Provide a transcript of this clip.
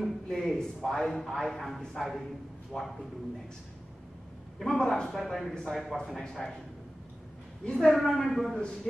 Place while I am deciding what to do next? Remember, I'm still trying to decide what's the next action. Is the environment going to stay?